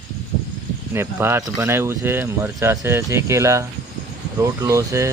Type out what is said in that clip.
ને ભાત બનાવ્યું છે, મરચાં છે શેકેલા, રોટલો છે.